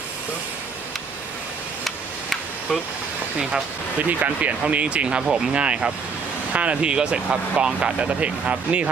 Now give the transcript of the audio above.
ปึ๊บ ปึ๊บนี่ครับ วิธีการเปลี่ยนเท่านี้จริงๆครับผมง่ายครับ 5 นาทีก็เสร็จครับกรองอากาศ Delta Tech ครับนี่ครับ